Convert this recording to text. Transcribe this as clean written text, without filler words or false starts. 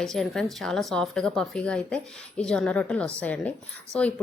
చేయండి ఫ్రెండ్స్. చాలా సాఫ్ట్గా పఫీగా అయితే ఈ జొన్న రొట్టెలు వస్తాయండి. సో ఇప్పుడు